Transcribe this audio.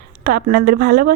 তো আপনাদের ভালোবাসা।